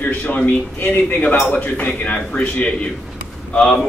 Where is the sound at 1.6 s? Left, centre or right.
Left.